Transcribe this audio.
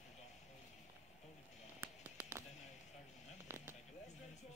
Forgot, totally, totally forgot. And then I started remembering like a few minutes.